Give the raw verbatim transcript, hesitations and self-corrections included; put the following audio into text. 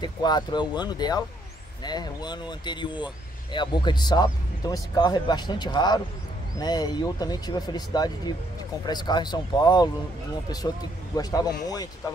Quatro é o ano dela, né? O ano anterior é a boca de sapo, então esse carro é bastante raro, né? E eu também tive a felicidade de, de comprar esse carro em São Paulo, de uma pessoa que gostava muito, estava